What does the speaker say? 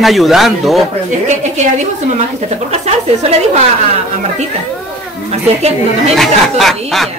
Ayudando. Es que ya dijo su mamá que usted está por casarse. Eso le dijo a Martita. Así es que no nos ha invitado todavía.